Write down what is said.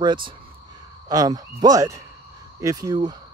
But if you